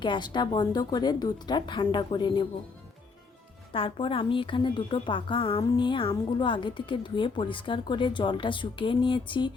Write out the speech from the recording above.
গ্যাসটা বন্ধ করে দুধটা ঠান্ডা করে নেব। তারপর আমি এখানে দুটো পাকা আম নিয়ে আমগুলো আগে থেকে ধুয়ে পরিষ্কার করে জলটা শুকিয়ে নিয়েছি।